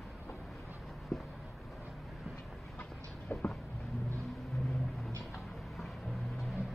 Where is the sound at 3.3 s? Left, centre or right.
Left.